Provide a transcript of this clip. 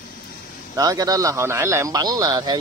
Đó, cái đó là hồi nãy là em bắn là theo.